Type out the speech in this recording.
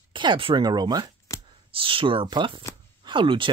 Caps Ring Aroma, Slurpuff, Hawlucha.